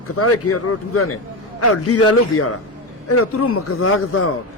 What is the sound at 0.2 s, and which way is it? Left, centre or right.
A man's voice, left.